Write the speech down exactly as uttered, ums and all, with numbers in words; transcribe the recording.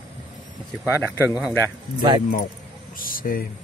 Chìa khóa đặc trưng của Honda. D một C.